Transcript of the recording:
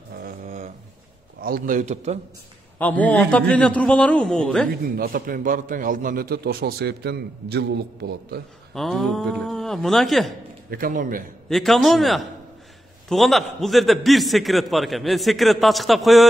Алдында өтөт да. А могу отопление трубаларыбы могулар, э? Үйдүн отопление баары тең алдынан өтөт, ошол себептен жылуулук болот да, жылуулук берилет. Мынакей. Экономия. Экономия. Туугандар, бул жерде бир секрет бар экен. Мен секретти ачыктап кое.